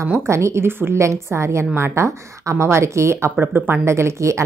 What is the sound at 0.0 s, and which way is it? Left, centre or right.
A woman's voice, right.